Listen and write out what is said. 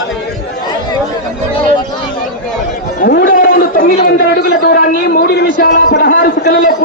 మూడవ రౌండ్ 900 అడుగుల దూరాన్ని 3 నిమిషాల 16 సెకండ్లలో.